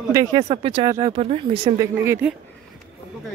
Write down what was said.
देखिए सब कुछ चल रहा है ऊपर में म्यूजियम देखने के लिए।